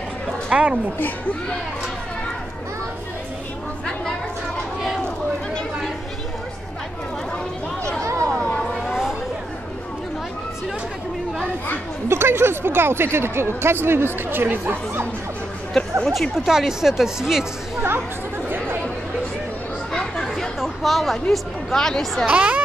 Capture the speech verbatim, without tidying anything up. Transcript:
Арму. Сережа, как ему не нравится. Ну, конечно, испугался. Эти козлы выскочили. Очень пытались это съесть. Там что-то где-то, что-то где-то упало, они испугались. А!